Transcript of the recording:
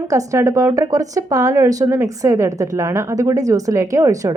Custard powder കുറച്ച് പാലൊഴിച്ചൊന്ന് mix ചെയ്തെടുത്തിട്ടുള്ളതാണ്. അതുകൂടി ജ്യൂസിലേക്ക് ഒഴിച്ചു കൊടുക്കാം.